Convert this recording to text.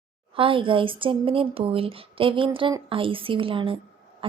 Hi guys, ചെമ്പനീർ പൂവിൽ രവീന്ദ്രൻ ICUവിലാണ്.